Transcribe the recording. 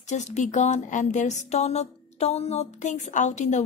Just begun and there's ton of things out in the